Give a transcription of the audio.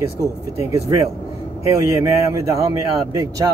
It's cool, if you think it's real. Hell yeah, man. I'm with the homie Big Chop.